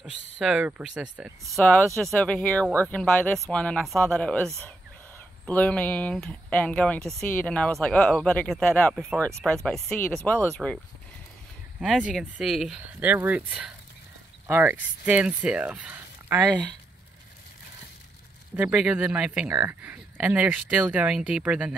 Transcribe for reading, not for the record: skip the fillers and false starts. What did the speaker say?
They're so persistent. So I was just over here working by this one, and I saw that it was blooming and going to seed, and I was like, uh-oh, better get that out before it spreads by seed as well as root. And as you can see, their roots are extensive. They're bigger than my finger, and they're still going deeper than